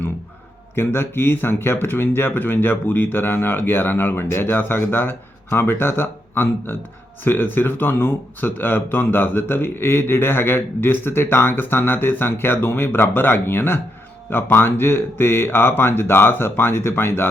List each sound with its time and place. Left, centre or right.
0.8 s speech: left